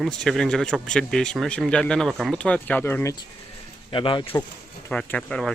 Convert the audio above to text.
Çevirince de çok bir şey değişmiyor. Şimdi diğerlerine bakalım. Bu tuvalet kağıdı örnek ya daha çok tuvalet kağıtları var.